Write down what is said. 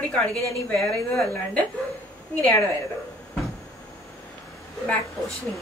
കൂടി കാണിക്കാൻ ഞാൻ ഈ വേറെ ചെയ്തതല്ലാണ്ട് ഇങ്ങനെയാണ് വരുന്നത്. Back portion.